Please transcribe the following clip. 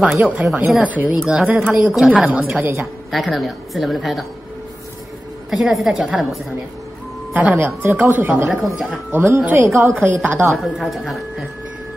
往右，它就往右。现在处于一个，然后这是它的一个脚踏的模式。调节一下，大家看到没有？字能不能拍得到？它现在是在脚踏的模式上面，大家看到没有？这是高速旋转。我们来控制脚踏，我们最高可以达到控制它的脚踏板。